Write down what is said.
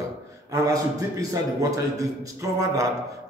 And as you dip inside the water, you discover that.